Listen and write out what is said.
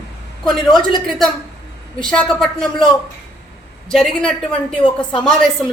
కొన్ని రోజుల క్రితం విశాఖపట్నంలో జరిగినటువంటి ఒక సమావేశం.